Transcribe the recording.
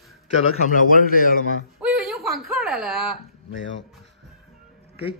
这都看不出来我是这样的吗？我以为你换壳来了。没有，给。